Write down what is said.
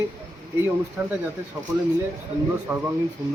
এই অনুষ্ঠানটা যাতে সকলে মিলে সুন্দর, সর্বাঙ্গীন সুন্দর।